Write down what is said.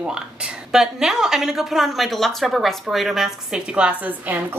Want. But now I'm gonna go put on my deluxe rubber respirator mask, safety glasses, and